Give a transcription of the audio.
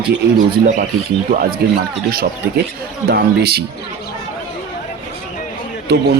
যে এই রোজিলা পাখির কিন্তু আজকের মার্কেটে সব থেকে দাম বেশি। তো।